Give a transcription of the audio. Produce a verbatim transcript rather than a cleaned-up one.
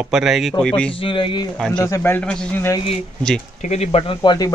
Proper रहेगी कोई भी स्टिचिंग रहेगी, अंदर से बेल्ट में स्टिचिंग रहेगी जी। ठीक है जी, बटन क्वालिटी।